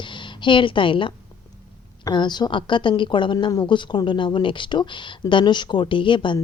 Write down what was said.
ಹೇಳ್ತಾ ಇಲ್ಲ. ಸೊ ಅಕ್ಕ ತಂಗಿ ಕೊಳವನ್ನು ಮುಗಿಸ್ಕೊಂಡು ನಾವು ನೆಕ್ಸ್ಟು ಧನುಷ್ಕೋಟಿಗೆ ಬಂದ್ವಿ.